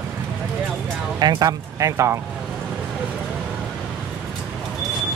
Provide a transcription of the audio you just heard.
An tâm, an toàn.